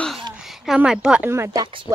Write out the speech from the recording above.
Now my butt and my back's wet.